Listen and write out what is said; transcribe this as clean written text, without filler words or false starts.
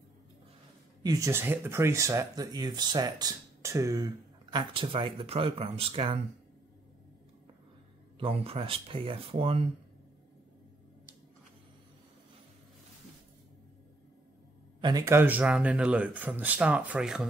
You just hit the preset that you've set to activate the program scan. Long press PF1. And it goes round in a loop from the start frequency.